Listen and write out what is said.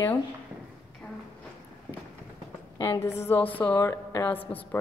And this is also our Erasmus.